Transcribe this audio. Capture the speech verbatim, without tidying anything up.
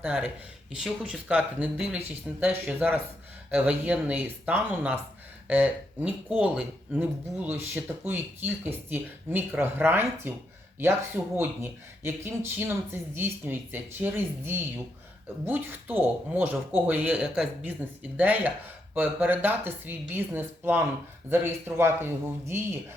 Партнери. І ще хочу сказати, не дивлячись на те, що зараз е, воєнний стан у нас, е, ніколи не було ще такої кількості мікрогрантів, як сьогодні. Яким чином це здійснюється? Через Дію. Будь-хто може, в кого є якась бізнес-ідея, пе- передати свій бізнес-план, зареєструвати його в Дії.